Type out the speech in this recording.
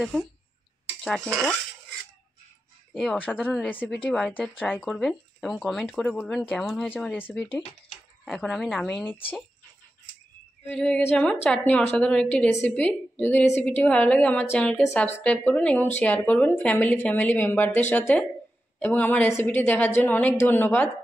দেখুন চাটনিটা। এই অসাধারণ রেসিপিটি বাড়িতে ট্রাই করবেন এবং কমেন্ট করে বলবেন কেমন হয়েছে আমার রেসিপিটি। এখন আমি নামিয়ে নিচ্ছি। তৈরি হয়ে গেছে আমার চাটনি, অসাধারণ একটি রেসিপি। যদি রেসিপিটি ভালো লাগে আমার চ্যানেলকে সাবস্ক্রাইব করবেন এবং শেয়ার করবেন ফ্যামিলি মেম্বারদের সাথে। এবং আমার রেসিপিটি দেখার জন্য অনেক ধন্যবাদ।